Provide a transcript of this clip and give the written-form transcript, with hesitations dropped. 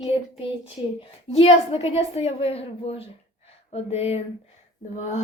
Кирпичи. Yes, наконец-то я виграв, боже. Один, два.